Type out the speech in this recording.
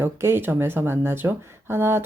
몇 개의 점에서 만나죠? 하나,